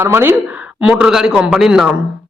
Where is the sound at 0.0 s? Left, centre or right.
Right.